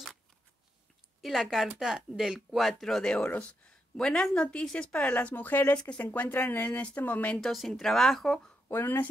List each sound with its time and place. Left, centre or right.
1.2 s speech: centre
6.0 s speech: left
7.3 s speech: centre
8.6 s speech: left